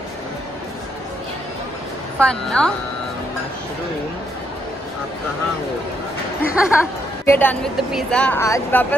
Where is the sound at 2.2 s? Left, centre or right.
Centre.